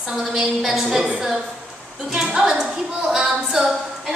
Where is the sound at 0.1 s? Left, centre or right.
Centre.